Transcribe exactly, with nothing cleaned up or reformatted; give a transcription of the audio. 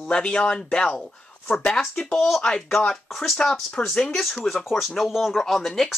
Le'Veon Bell. For basketball, I've got Kristaps Porzingis, who is, of course, no longer on the Knicks.